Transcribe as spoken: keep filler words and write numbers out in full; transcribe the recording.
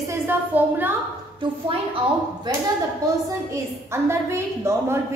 This is the formula to find out whether the person is underweight, normal weight.